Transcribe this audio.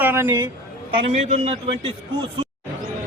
తన మీద ఉన్నటువంటి.